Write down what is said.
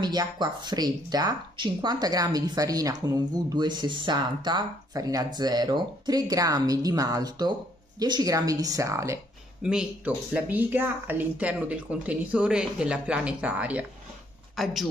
Di acqua fredda, 50 g di farina con un V260, farina 0, 3 g di malto, 10 g di sale. Metto la biga all'interno del contenitore della planetaria. Aggiungo